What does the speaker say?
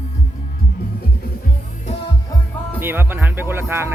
นี่ครับมันหันไปคนละทาง